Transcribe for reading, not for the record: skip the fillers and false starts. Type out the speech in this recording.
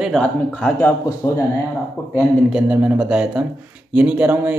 रात में खा के आपको सो जाना है और आपको 10 दिन के अंदर मैंने बताया था, ये नहीं कह रहा हूँ मैं।